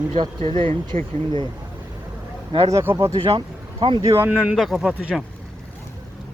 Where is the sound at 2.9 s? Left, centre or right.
Right.